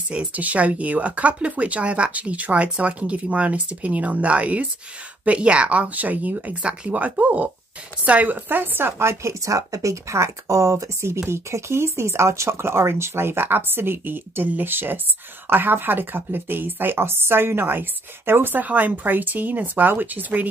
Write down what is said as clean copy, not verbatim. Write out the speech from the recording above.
To show you, a couple of which I have actually tried, so I can give you my honest opinion on those. But yeah, I'll show you exactly what I bought. So first up, I picked up a big pack of CBD cookies. These are chocolate orange flavour, absolutely delicious. I have had a couple of these. They are so nice. They're also high in protein as well, which is really